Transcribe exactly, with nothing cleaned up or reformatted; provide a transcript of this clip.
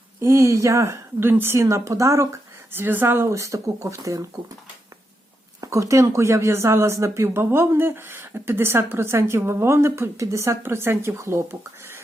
І я доньці на подарок зв'язала ось таку кофтинку. Кофтинку я в'язала з напівбавовни, п'ятдесят відсотків бавовни, п'ятдесят відсотків хлопок.